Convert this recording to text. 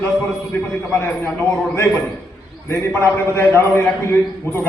10 વર્ષ સુધી પછી તમારે નવો રોડ નહીં બને, એટલે એની પણ આપણે બધાએ જાળવણી રાખવી જોઈએ. હું તો.